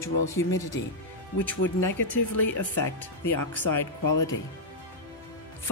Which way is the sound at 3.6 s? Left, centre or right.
Left.